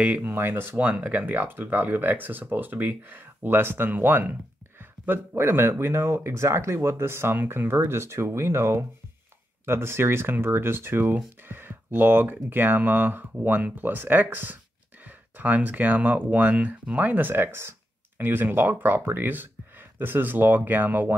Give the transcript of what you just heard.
Minus 1. Again, the absolute value of x is supposed to be less than 1. But wait a minute, we know exactly what this sum converges to. We know that the series converges to log gamma 1 plus x times gamma 1 minus x. And using log properties, this is log gamma 1